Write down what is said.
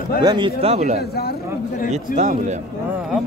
Bu ham 7 dan bular. 7 dan bular ham.